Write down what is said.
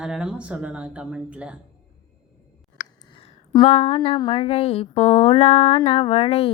தாராளமாக சொல்லலாம் கமெண்ட்டில். வானமழை போலானவளை.